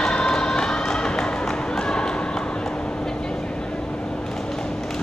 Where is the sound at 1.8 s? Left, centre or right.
Centre.